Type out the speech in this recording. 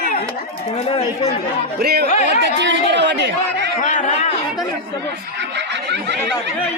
తెచ్చి.